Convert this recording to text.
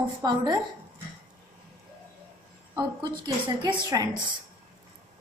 सौंफ पाउडर और कुछ केसर के स्ट्रैंड्स।